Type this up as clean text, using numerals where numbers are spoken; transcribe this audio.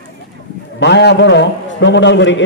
Maya Boro' from Udalguri.